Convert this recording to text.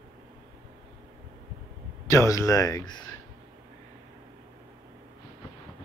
Those legs.